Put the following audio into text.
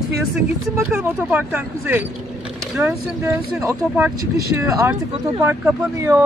Fiyasın gitsin bakalım otoparktan Kuzey. Dönsün dönsün, otopark çıkışı, artık otopark kapanıyor.